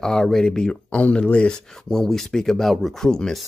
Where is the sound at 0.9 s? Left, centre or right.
Left.